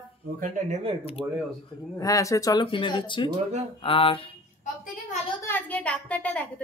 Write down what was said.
ওখানটা নেমে একটু বলে ওষুধটা কিনে। হ্যাঁ সে চলো কিনে দিচ্ছি। আর সব থেকে ভালো তো আজকে ডাক্তারটা দেখাতে।